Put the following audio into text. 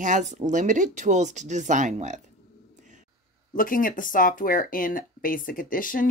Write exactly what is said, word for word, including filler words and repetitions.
Has limited tools to design with. Looking at the software in Basic Edition,